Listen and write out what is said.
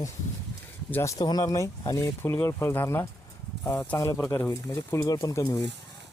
जास्त होणार नाही आणि फुलगळ फळधारणा चांगल्या प्रकारे होईल, म्हणजे फुलगळ पण कमी होईल.